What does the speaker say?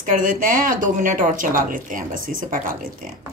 कर देते हैं और 2 मिनट और चला लेते हैं, बस इसे पका लेते हैं।